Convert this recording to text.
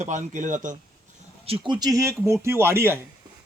पालन केलं जातं. चिकूची ही एक मोठी वाडी आहे.